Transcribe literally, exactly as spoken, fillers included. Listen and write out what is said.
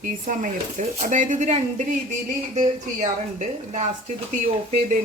ഈ സമയത്ത്, അതായത് ഇത് രണ്ട് രീതിയിൽ ഇത് ചെയ്യാറുണ്ട്. ലാസ്റ്റ് ഇത് തീ ഓഫ് ചെയ്തതിന്.